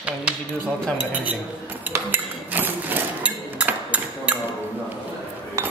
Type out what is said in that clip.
I usually do this all the time with anything.